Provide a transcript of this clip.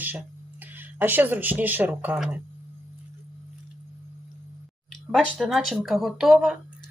А ще зручніше руками. Бачите, начинка готова.